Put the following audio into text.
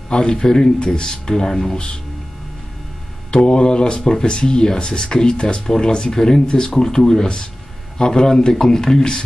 a diferentes planos. Todas las profecías escritas por las diferentes culturas habrán de cumplirse.